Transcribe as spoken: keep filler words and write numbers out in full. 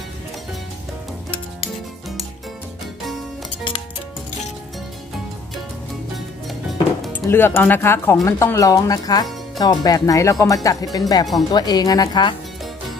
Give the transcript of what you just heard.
เลือกเอานะคะของมันต้องลองนะคะชอบแบบไหนเราก็มาจัดให้เป็นแบบของตัวเองนะคะ